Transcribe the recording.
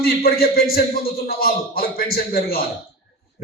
ఇప్పటికే పెన్షన్ పొందుతున్న వాళ్ళు, వాళ్ళకి పెన్షన్ పెరగాలి.